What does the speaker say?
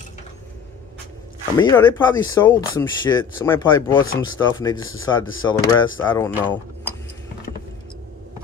I mean, you know, they probably sold some shit. Somebody probably brought some stuff and they just decided to sell the rest. I don't know.